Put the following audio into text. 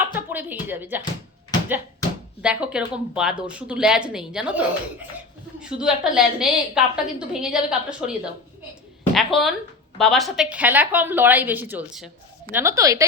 কাপটা পরে ভেঙে যাবে, যা যা। দেখো কিরকম বাদর, শুধু ল্যাজ নেই জানো তো, শুধু একটা ল্যাজ নেই। কাপটা কিন্তু ভেঙে যাবে, কাপটা সরিয়ে দাও। এখন বাবার সাথে খেলা কম, লড়াই বেশি চলছে, জানো তো, এটাই।